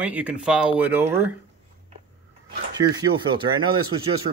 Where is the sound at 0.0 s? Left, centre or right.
Centre.